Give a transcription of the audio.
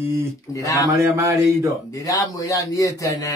Na marĩa marĩ indo. Ndĩramwĩra niĩ tene.